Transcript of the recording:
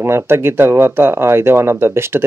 నర్తకి తర్వాత ఇదే one of the best.